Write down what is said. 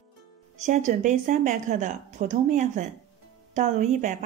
先准备300克的普通面粉，倒入180。